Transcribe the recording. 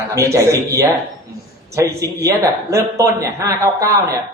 มีไฉสิงเอี๊ยะ ไฉสิงเอี๊ยะแบบเริ่มต้นเนี่ย599เนี่ย